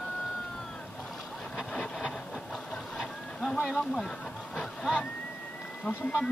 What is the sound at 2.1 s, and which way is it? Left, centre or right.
Train, centre.